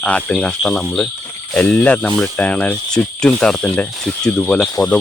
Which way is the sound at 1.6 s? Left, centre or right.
Left.